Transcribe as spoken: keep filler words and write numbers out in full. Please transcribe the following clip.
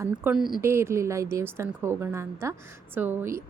ಅಂದ್ಕೊಂಡೇ ಇರಲಿಲ್ಲ ಈ ದೇವಸ್ಥಾನಕ್ಕೆ ಹೋಗೋಣ ಅಂತ. ಸೊ.